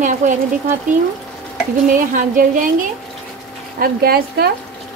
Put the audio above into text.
मैं आपको ऐसे दिखाती हूँ क्योंकि मेरे हाथ जल जाएंगे। अब गैस का।